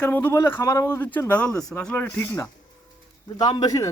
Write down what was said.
মধু বলে খামারের মধু দিচ্ছেন, ভেজাল দিচ্ছেন, আসলে এটা ঠিক না, দাম বেশি না।